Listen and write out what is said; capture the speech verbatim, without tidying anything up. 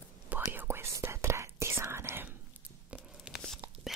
Poi ho queste tre tisane.